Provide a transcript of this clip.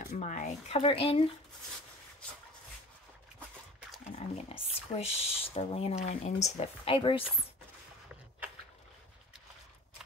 My cover in, and I'm gonna squish the lanolin into the fibers.